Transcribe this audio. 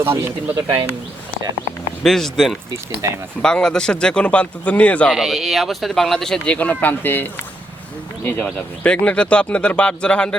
20 দিন মতো টাইম আছে আর কি। 20 দিন। 20 দিন টাইম আছে। বাংলাদেশের যে কোনো প্রান্তে তো নিয়ে যাওয়া যাবে। এই অবস্থাতে বাংলাদেশের যে কোনো প্রান্তে নিয়ে যাওয়া যাবে। প্রেগনেন্টে তো আপনাদের বাট জোড়া 100।